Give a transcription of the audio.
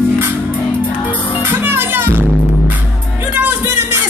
Come on, y'all. You know it's been a minute.